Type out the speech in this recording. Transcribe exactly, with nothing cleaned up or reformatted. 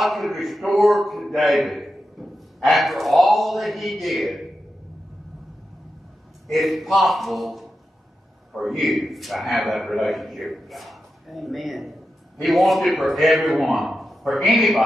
Could restore to David after all that he did, it's possible for you to have that relationship with God. Amen. He wants it for everyone, for anybody.